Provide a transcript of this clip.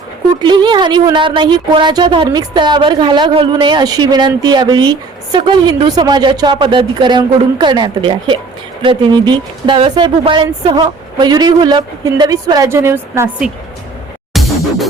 कुठलीही हानी होणार नाही. कोणाच्या धार्मिक स्थळावर घाला घालू नये, अशी विनंती यावेळी सकल हिंदू समाजाच्या पदाधिकाऱ्यांकडून करण्यात आली आहे. प्रतिनिधी दादासाहेब उबाळेंसह मयुरी घोलप, हिंदवी स्वराज्य न्यूज, नाशिक.